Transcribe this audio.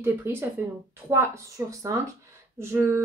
Prix, ça fait donc 3 sur 5. Je